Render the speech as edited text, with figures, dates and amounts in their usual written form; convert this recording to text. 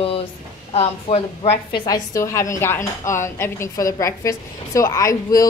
For the breakfast, I still haven't gotten everything for the breakfast, so I will.